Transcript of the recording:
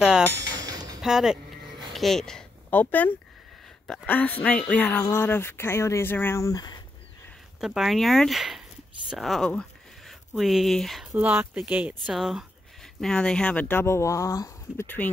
The paddock gate open, but last night we had a lot of coyotes around the barnyard, so we locked the gate, so now they have a double wall between.